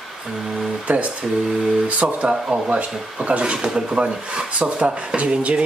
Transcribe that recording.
Test softa, o właśnie, pokażę Ci kropelkowanie softa 9.9.